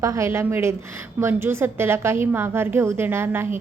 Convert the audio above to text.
पाहायला मिळेल. मंजू सत्याला काही माघार घेऊ देणार नाही.